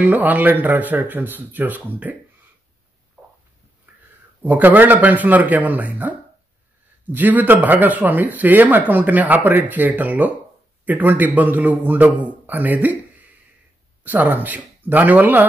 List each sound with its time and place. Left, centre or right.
0.0 s speech: right
3.9 s a sound: right
4.4 s speech: right
14.0 s speech: right